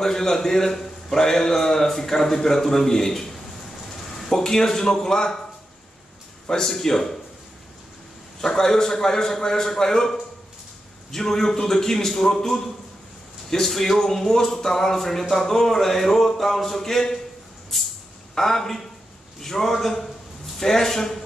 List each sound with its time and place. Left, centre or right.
0.0 s speech: centre
4.3 s speech: centre
6.5 s speech: centre
8.4 s speech: centre
18.3 s speech: centre